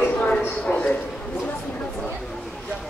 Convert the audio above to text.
2,5 секунды.